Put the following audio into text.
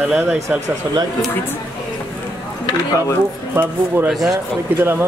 Ensalada y salsa souvlaki. Y papu por acá, le quita la mano.